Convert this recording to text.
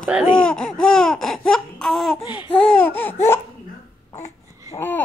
Funny.